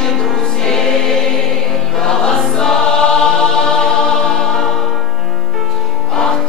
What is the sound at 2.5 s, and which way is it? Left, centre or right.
Choir, centre.